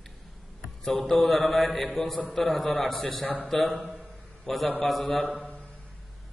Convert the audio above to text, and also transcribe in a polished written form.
चौथं उदाहरण आहे 69,876 वजा 5,000.